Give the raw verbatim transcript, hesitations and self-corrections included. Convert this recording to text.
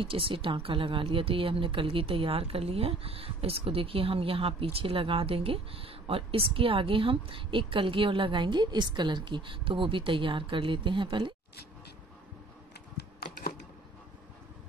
नीचे से टाँका लगा लिया। तो ये हमने कलगी तैयार कर ली है। इसको देखिए हम यहाँ पीछे लगा देंगे और इसके आगे हम एक कलगी और लगाएंगे इस कलर की, तो वो भी तैयार कर लेते हैं पहले।